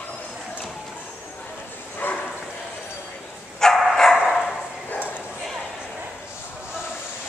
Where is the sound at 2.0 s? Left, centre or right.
Left.